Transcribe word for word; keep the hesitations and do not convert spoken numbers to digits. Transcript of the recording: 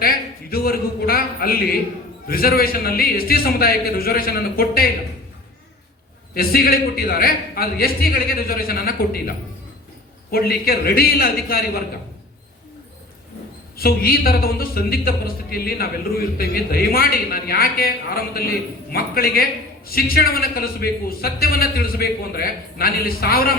ಇದುವರೆಗೂ ಕೂಡ ಅಲ್ಲಿ ರಿಸರ್ವೇಶನ್ ಅಲ್ಲಿ ಎಸ್ ಟಿ ಸಮುದಾಯಕ್ಕೆ ರಿಸರ್ವೇಶನ್ ಅನ್ನು ಕೊಟ್ಟೇ ಇಲ್ಲ. ಎಸ್ ಸಿಗಳಿಗೆ ಕೊಟ್ಟಿದ್ದಾರೆ, ಆದ್ರೆ ಎಸ್ ಟಿಗಳಿಗೆ ರಿಸರ್ವೇಶನ್ ಅನ್ನ ಕೊಟ್ಟಿಲ್ಲ. ಕೊಡ್ಲಿಕ್ಕೆ ರೆಡಿ ಇಲ್ಲ ಅಧಿಕಾರಿ ವರ್ಗ. ಸೊ ಈ ತರದ ಒಂದು ಸಂದಿಗ್ಧ ಪರಿಸ್ಥಿತಿಯಲ್ಲಿ ನಾವೆಲ್ಲರೂ ಇರ್ತೇವೆ. ದಯಮಾಡಿ, ನಾನು ಯಾಕೆ ಆರಂಭದಲ್ಲಿ ಮಕ್ಕಳಿಗೆ ಶಿಕ್ಷಣವನ್ನ ಕಲಿಸಬೇಕು, ಸತ್ಯವನ್ನ ತಿಳಿಸಬೇಕು ಅಂದ್ರೆ, ನಾನಿಲ್ಲಿ ಸಾವಿರ.